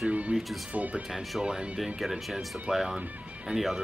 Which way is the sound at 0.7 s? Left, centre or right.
Right.